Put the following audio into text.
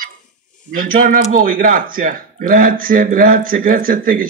Buongiorno a voi, grazie. Grazie, grazie, grazie a te che